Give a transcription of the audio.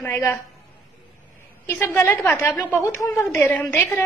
आएगा। ये सब गलत बात है, आप लोग बहुत होमवर्क दे रहे हैं, हम देख रहे हैं।